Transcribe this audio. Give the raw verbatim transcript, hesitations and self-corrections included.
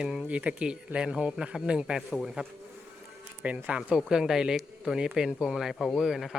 เป็นอิซากิแลนโฮปนะครับ หนึ่งแปดศูนย์ ครับ เป็น สาม สูบเครื่อง direct ตัวนี้เป็นพวงมาลัย power นะครับ